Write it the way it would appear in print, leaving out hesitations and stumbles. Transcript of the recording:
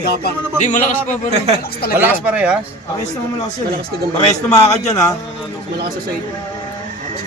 Hindi, malakas pa pare. Malakas parehas. Parehas naman malakas yan eh. Parehas tumakad dyan ha. Malakas sa side.